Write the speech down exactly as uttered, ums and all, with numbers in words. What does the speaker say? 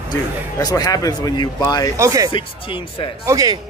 Dude, that's what happens when you buy Okay. sixteen sets. Okay.